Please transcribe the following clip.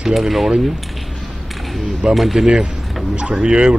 Ciudad de Logroño va a mantener nuestro río Ebro.